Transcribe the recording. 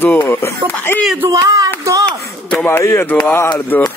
Toma aí, Eduardo! Toma aí, Eduardo!